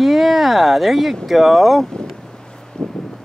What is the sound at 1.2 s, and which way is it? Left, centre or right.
Speech, centre.